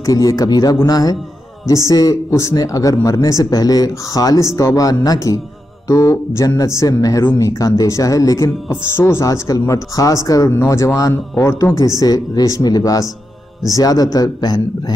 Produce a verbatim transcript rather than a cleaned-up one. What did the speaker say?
के लिए कबीरा गुनाह है, जिससे उसने अगर मरने से पहले खालिस तौबा न की तो जन्नत से महरूमी का अंदेशा है। लेकिन अफसोस आजकल मर्द, ख़ासकर नौजवान औरतों के हिस्से रेशमी लिबास ज़्यादातर पहन रहे।